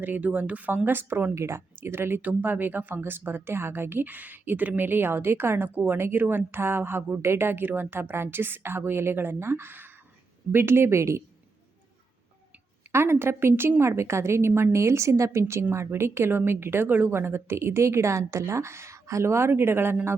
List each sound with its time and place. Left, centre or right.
0.0 s speech: right
1.4 s a woman's voice: right
12.9 s a woman's voice: right